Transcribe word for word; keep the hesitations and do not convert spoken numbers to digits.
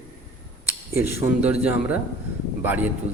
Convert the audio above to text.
এর সৌন্দর্য আমরা বাড়িয়ে তুলতে।